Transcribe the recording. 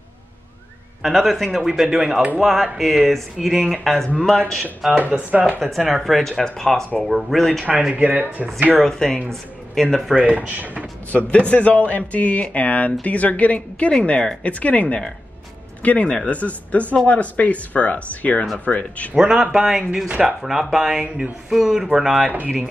Another thing that we've been doing a lot is eating as much of the stuff that's in our fridge as possible. We're really trying to get it to zero things in the fridge. So this is all empty and these are getting there. It's getting there. Getting there. This is a lot of space for us here in the fridge. We're not buying new stuff. We're not buying new food. We're not eating